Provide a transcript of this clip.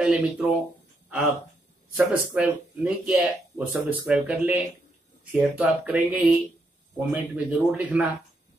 पहले मित्रों, आप सब्सक्राइब नहीं किया है वो सब्सक्राइब कर लें, शेयर तो आप करेंगे ही, कमेंट में जरूर लिखना।